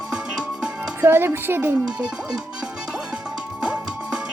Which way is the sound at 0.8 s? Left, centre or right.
Right.